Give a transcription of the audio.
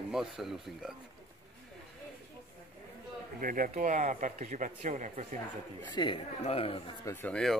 Commosso e lusingato. Della tua partecipazione a questa iniziativa? Sì, no, è una partecipazione. Io